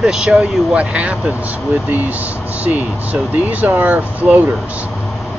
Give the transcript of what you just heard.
To show you what happens with these seeds. So these are floaters.